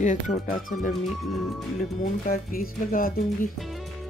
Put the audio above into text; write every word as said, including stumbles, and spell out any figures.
ये छोटा सा लेमन का पीस लगा दूंगी।